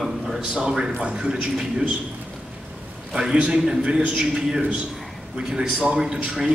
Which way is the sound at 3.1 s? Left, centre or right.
Centre.